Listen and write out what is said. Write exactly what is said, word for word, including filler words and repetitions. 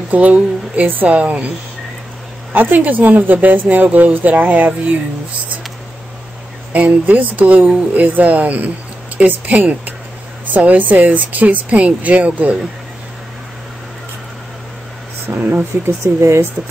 Glue is, um, I think it's one of the best nail glues that I have used. And this glue is, um, is pink. So it says Kiss Pink Gel Glue. So I don't know if you can see that. It's the